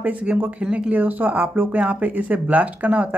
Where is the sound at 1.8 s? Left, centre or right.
Right.